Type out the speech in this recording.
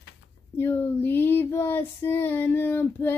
You'll leave us in a